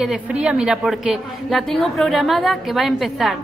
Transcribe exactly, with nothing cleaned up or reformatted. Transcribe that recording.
Quede fría, mira, porque la tengo programada que va a empezar.